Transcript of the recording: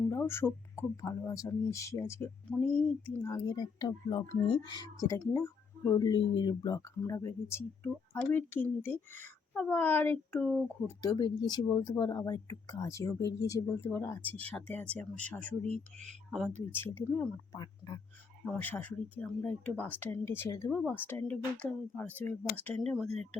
তোমরাও সব খুব ভালো আছো। আমি এসেছি আজকে অনেক দিন আগের একটা ব্লগ নিয়ে, যেটা কিনা হোলির ব্লগ। আমরা বেরিয়েছি একটু আবির কিনতে, আবার একটু ঘুরতেও বেরিয়েছি বলতে পারো, আবার একটু কাজেও বেরিয়েছি বলতে পারো। আছে সাথে আছে আমার শাশুড়ি, আমার দুই ছেলে মেয়ে, আমার পার্টনার। আমার শাশুড়িকে আমরা একটু বাস স্ট্যান্ডে ছেড়ে দেবো। বাস স্ট্যান্ডে বলতে বাস স্ট্যান্ডে আমাদের একটা।